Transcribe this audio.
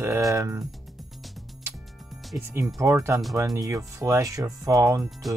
It's important when you flash your phone to